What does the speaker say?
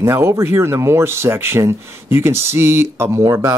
Now over here in the more section, you can see a more about